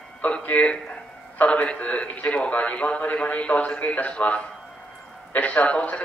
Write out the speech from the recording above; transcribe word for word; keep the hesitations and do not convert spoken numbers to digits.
特急サロベツいち号がにばん乗り場に到着いたします。列車到着。